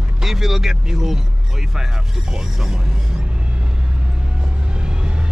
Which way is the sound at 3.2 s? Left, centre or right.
Right.